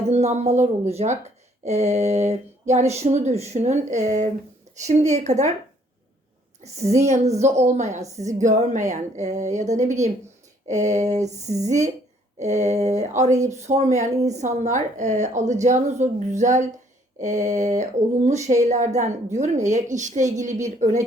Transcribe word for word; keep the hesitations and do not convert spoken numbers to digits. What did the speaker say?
Aydınlanmalar olacak. E, yani şunu düşünün, e, şimdiye kadar sizin yanınızda olmayan, sizi görmeyen e, ya da ne bileyim e, sizi e, arayıp sormayan insanlar e, alacağınız o güzel e, olumlu şeylerden diyorum ya, ya işle ilgili bir öne